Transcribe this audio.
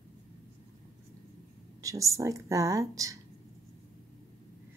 Just like that.